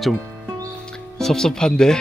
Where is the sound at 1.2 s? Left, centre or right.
Centre.